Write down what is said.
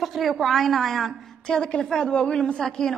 Faqriga ku caynayaan. Teeda kale, Fahad waa wiil masaakiin.